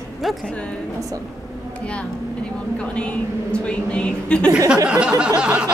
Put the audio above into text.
Okay. So, Awesome. Yeah. Anyone got any? Tweet me.